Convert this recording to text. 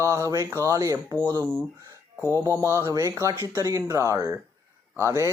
ஆகவே காளி எப்போதும் கோபமாகவே காட்சி தருகின்றாள். அதே